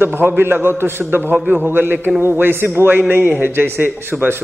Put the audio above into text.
भाव भी लगाओ तो शुद्ध भाव भी होगा, लेकिन वो वैसी बुआई नहीं है जैसे सुबह।